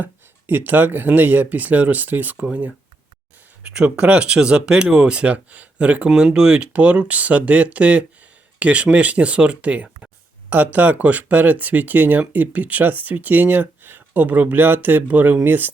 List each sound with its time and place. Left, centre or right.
0.0 s speech: right
3.7 s speech: centre